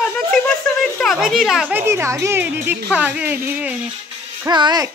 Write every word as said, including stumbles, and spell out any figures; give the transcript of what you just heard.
Non si possono entrare, vedi là, vedi là, vieni di qua, vieni, vieni. Qua, ecco.